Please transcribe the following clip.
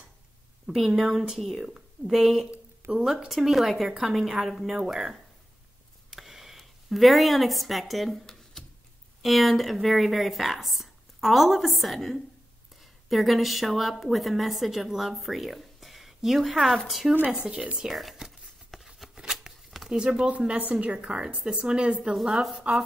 be known to you. They look to me like they're coming out of nowhere. Very unexpected and very, very fast. All of a sudden, they're going to show up with a message of love for you. You have two messages here. These are both messenger cards. This one is the love